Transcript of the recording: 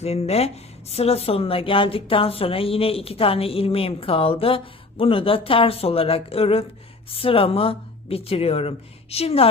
Şeklinde sıra sonuna geldikten sonra yine iki tane ilmeğim kaldı. Bunu da ters olarak örüp sıramı bitiriyorum. Şimdi.